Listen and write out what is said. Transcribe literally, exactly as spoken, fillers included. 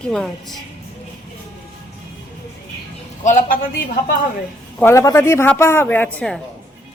কি মাছ? কলা পাতা দিয়ে ভাপা হবে। কলা পাতা দিয়ে ভাপা হবে, আচ্ছা।